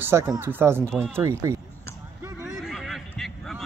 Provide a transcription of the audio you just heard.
2nd, 2023.